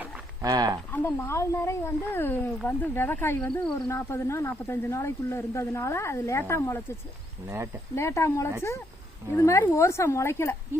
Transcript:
அந்த 4 நிறை வந்து வந்து விதைக்காய் வந்து ஒரு 40 நாள் 45 நாளைக்குள்ள இருந்ததுனால அது லேட்டாக முளைச்சிச்சு. லேட்டாக முளைச்சு இது மாதிரி ஓர்சா முளைக்கல.